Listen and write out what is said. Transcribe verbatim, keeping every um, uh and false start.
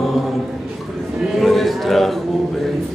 Nuestra juventud.